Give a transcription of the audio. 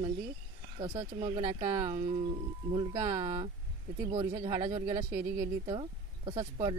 मध्ये. तसंच मग नाही का मुलगा तिथे बोरीच्या झाडाजवळ गेला, शेरी गेली तर तसंच पडला.